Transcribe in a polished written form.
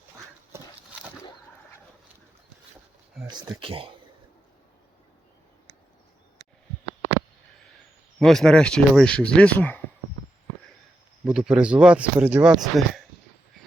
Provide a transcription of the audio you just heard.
Ось такий. Ну ось нарешті я вийшов з лісу. Буду перезуватись, передіватися.